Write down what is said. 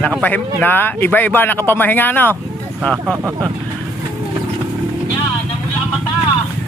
Na iba-iba nakapamahinga, no? Yan, namula mata.